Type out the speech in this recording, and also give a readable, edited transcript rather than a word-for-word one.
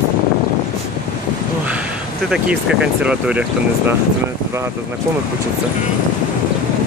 Ой, це Київська консерваторія, хто не знає. Це мене тут багато знайомих учиться.